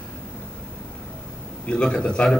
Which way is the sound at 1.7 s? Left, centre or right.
Left.